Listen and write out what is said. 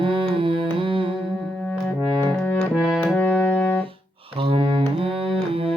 Hum.